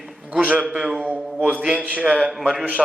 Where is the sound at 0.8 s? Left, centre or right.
Centre.